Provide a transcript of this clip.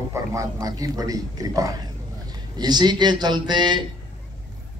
परमात्मा की बड़ी कृपा है। इसी के चलते।